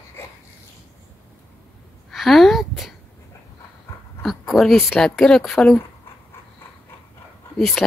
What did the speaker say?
Hát, akkor viszlát Görögfalu, viszlát.